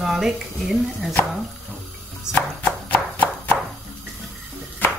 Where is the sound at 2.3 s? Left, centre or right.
Left.